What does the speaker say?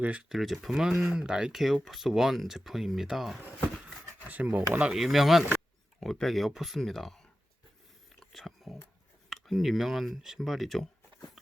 소개해드릴 제품은 나이키 에어포스 1 제품입니다. 사실 뭐 워낙 유명한 올백 에어포스입니다. 참 뭐 큰 유명한 신발이죠.